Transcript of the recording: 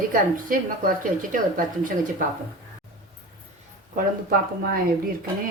கொதிக்க ஆரம்பிச்சிச்சு. இந்த மாதிரி குறைச்சி வச்சுட்டு ஒரு 10 நிமிஷம் வச்சு பார்ப்போம். குழம்பு பார்ப்போமா எப்படி இருக்குன்னு.